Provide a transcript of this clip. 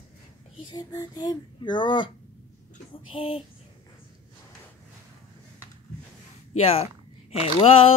He said my name. Yeah. Okay. Yeah. Hey, well.